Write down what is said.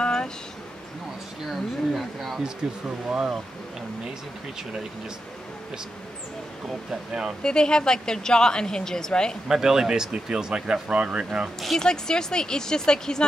Gosh. You don't want to scare him. He's good for a while. An amazing creature that you can just gulp that down. They have like their jaw unhinges, right? My belly basically feels like that frog right now. He's like, seriously, it's just like he's not.